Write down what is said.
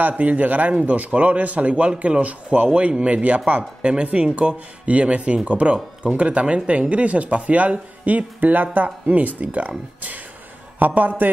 Portátil llegará en dos colores, al igual que los Huawei MediaPad M5 y M5 Pro, concretamente en gris espacial y plata mística. Aparte